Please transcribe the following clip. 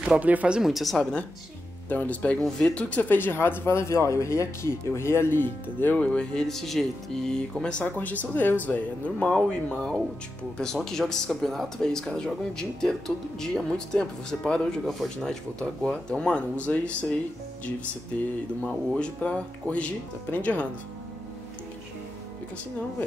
Pro player fazem muito, você sabe, né? Sim. Então eles pegam, vê tudo que você fez de errado e vai lá ver, ó, eu errei aqui, eu errei ali, entendeu? Eu errei desse jeito. E começar a corrigir seus erros, velho. É normal ir mal, tipo, o pessoal que joga esses campeonatos, velho, os caras jogam o dia inteiro, todo dia, há muito tempo. Você parou de jogar Fortnite, voltou agora. Então, mano, usa isso aí de você ter ido mal hoje pra corrigir. Você aprende errando. Entendi. Fica assim não, velho.